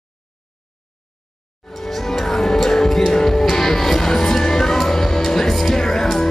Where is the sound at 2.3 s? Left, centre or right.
Centre.